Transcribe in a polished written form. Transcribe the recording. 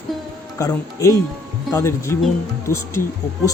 কারণ এই তাদের জীবন, তুষ্টি ও।